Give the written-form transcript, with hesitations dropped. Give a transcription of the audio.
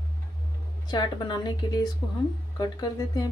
चाट बनाने के लिए इसको हम कट कर देते हैं।